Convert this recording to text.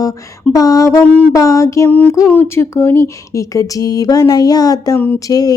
భావం భాగ్యం కూర్చుకొని ఇక జీవనయాతం.